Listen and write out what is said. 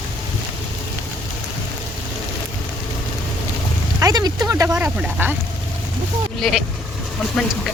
ಆಯ್ತಾ, ಮಿತ್ತು ಮುಟ್ಟ ಬಾರಪುಂಡ. ಉಲ್ಲೆ. ಮಂಚ.